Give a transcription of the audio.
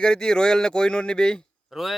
કરી હતી રોયલ ને કોહિનૂરની બે? રોયલ.